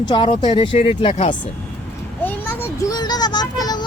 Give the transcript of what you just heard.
আড়তে সেই রেট লেখা আছে। এই মাছের ঝোলটা ভাত খেলে।